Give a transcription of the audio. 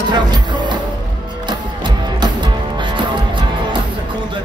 Trawniku. Chciałem tylko na sekundę.